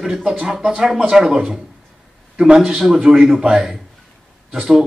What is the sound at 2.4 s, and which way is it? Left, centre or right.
A man's voice, centre.